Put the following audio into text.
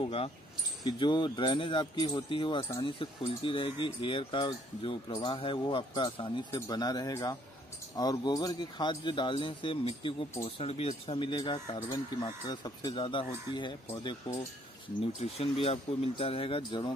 होगा कि जो ड्रेनेज आपकी होती है वो आसानी से खुलती रहेगी, एयर का जो प्रवाह है वो आपका आसानी से बना रहेगा। और गोबर की खाद जो डालने से मिट्टी को पोषण भी अच्छा मिलेगा, कार्बन की मात्रा सबसे ज़्यादा होती है, पौधे को न्यूट्रिशन भी आपको मिलता रहेगा, जड़ों।